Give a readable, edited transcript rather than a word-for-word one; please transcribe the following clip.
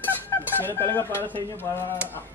Kaya talaga para sa inyo, para.